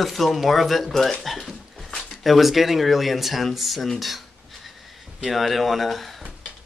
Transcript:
Film more of it, but it was getting really intense, and I didn't want to.